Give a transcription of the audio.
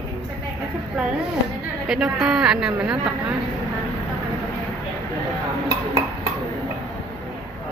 Peb noj tag Anna mam noj tom qab.